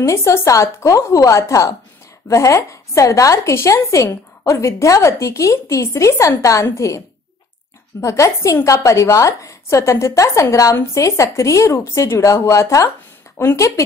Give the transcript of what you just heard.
1907 को हुआ था। वह सरदार किशन सिंह और विद्यावती की तीसरी संतान थे। भगत सिंह का परिवार स्वतंत्रता संग्राम से सक्रिय रूप से जुड़ा हुआ था। उनके